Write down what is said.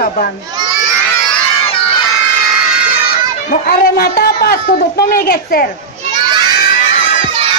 Ban. No arrematapaskudup, no még egyszer.